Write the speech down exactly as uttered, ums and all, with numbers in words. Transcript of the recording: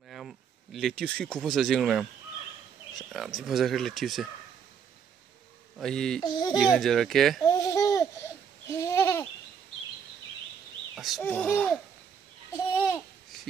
ꯃꯌꯥꯝ ꯂꯦꯇ꯭ꯌꯨꯁꯀꯤ ꯈꯨꯐꯖ ꯌꯦꯡꯉꯨ ꯃꯌꯥꯝ ꯌꯥꯝ ꯊꯤ ꯐꯖꯈ꯭ꯔꯦ ꯂꯦꯇ꯭ꯌꯨꯁꯁꯦ꯫ ꯑꯩ ꯌꯦꯡꯍꯟꯖꯔꯛꯀꯦ꯫ ꯑꯁ ꯕꯥ।